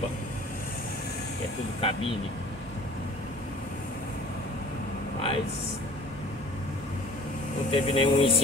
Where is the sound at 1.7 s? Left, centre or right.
Left.